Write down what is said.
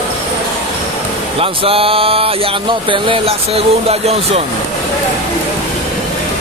Lanza y anótenle la segunda Johnson.